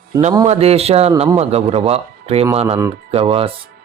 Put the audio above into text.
ನಮ್ಮ ದೇಶ ನಮ್ಮ ಗೌರವ, ಪ್ರೇಮಾನಂದ್ ಗವಾಸ್.